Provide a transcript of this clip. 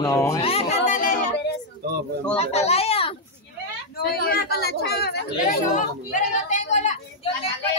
No. Pero yo tengo la.